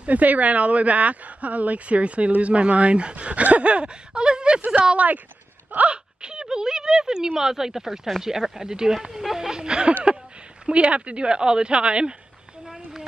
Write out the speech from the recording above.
If they ran all the way back, I'll like seriously lose my mind. Elizabeth is all like, oh, can you believe this? And Meemaw's like the first time she ever had to do it. We have to do it all the time.